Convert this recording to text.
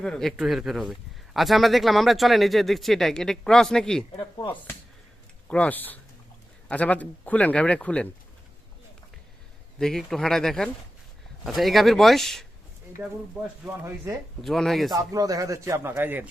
একটু হেরফের হবে। আচ্ছা, আমরা দেখলাম, আমরা চলেন এই যে দেখছি এটা, এটা ক্রস নাকি? এটা ক্রস। ক্রস। আচ্ছা, বাদ খুলেন গাভীটা, খুলেন দেখি একটু হাঁটায় দেখান। আচ্ছা, এই গাভীর বয়স? এইটা গরুর বয়স জোয়ান হয়েছে। জোয়ান হয়ে গেছে। দাঁতগুলো দেখা যাচ্ছে আপনাকে, এই দেখেন।